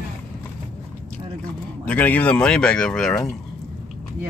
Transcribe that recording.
I gotta go home. They're gonna give the money back though for that, right? Yeah.